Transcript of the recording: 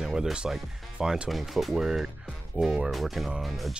And whether it's like fine-tuning footwork or working on